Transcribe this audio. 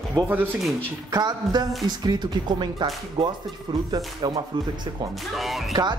Vou fazer o seguinte, cada inscrito que comentar que gosta de fruta é uma fruta que você come. Cada